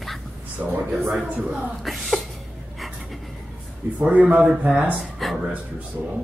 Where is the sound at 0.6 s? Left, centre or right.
Right.